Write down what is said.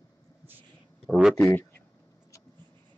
A rookie.